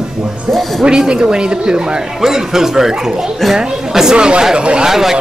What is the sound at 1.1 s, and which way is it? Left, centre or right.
Speech, right.